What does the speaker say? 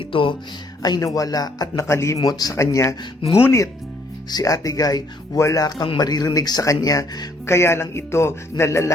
Ito ay nawala at nakalimot sa kanya. Ngunit si Ate Guy, wala kang maririnig sa kanya. Kaya lang ito nalala.